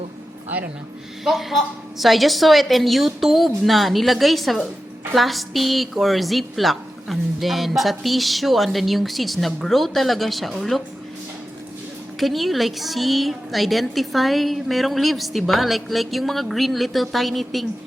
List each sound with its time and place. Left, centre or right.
0.4 s a sound: centre
1.2 s a woman's voice: centre
12.2 s a woman's voice: centre